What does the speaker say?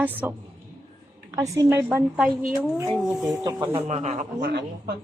Pasok. Kasi may bantay yung Ay, dito pala maano pa.